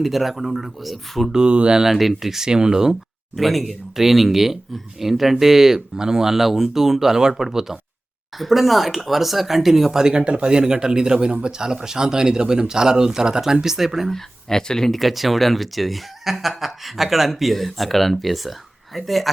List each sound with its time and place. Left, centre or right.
0.0 s speech: centre
1.3 s speech: right
1.8 s speech: centre
2.9 s speech: centre
14.1 s speech: centre
14.9 s speech: centre